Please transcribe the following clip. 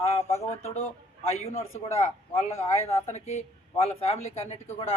ఆ భగవంతుడు, ఆ యూనివర్స్ కూడా వాళ్ళ ఆయన అతనికి వాళ్ళ ఫ్యామిలీకి అన్నిటికీ కూడా.